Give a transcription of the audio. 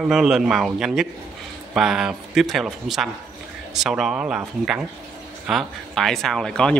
Nó lên màu nhanh nhất, và tiếp theo là phông xanh, sau đó là phông trắng. Đó. Tại sao lại có như